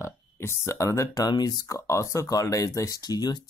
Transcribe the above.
Its another term is also called as the stereo.